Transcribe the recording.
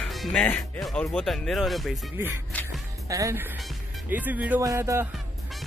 मैं और बहुत अंधेरा हो रहा है बेसिकली। एंड इस वीडियो बनाया था।